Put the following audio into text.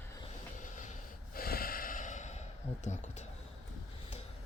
Отак от.